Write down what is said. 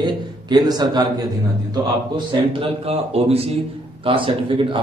केंद्र सरकार के अधीन आती है। तो आपको सेंट्रल का OBC caste certificate.